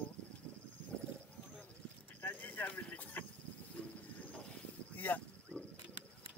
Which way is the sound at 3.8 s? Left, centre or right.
Centre.